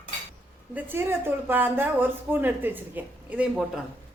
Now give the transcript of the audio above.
இந்த சீரகத்தூள் அந்த ஒரு ஸ்பூன் எடுத்து வச்சுருக்கேன், இதையும் போட்டுறணும்.